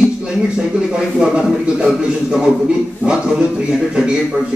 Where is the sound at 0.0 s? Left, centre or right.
Centre.